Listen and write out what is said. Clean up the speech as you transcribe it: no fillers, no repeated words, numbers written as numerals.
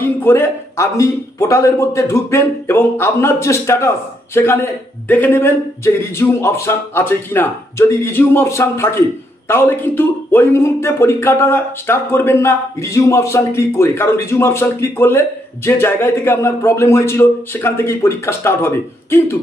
In করে আপনি পোর্টালের মধ্যে ঢুকবেন এবং আপনার যে স্ট্যাটাস সেখানে দেখে নেবেন যে রিজিউম অপশান আছে কি না। যদি রিজিউম অপশান থাকে তাহলে কিন্তু ওই মুহূর্তে পরীক্ষাটা স্টার্ট করবেন না resume option click করে, কারণ resume option click করলে যে জায়গায় থেকে আপনার প্রবলেম হয়েছিল সেখান থেকেই পরীক্ষা স্টার্ট হবে। কিন্তু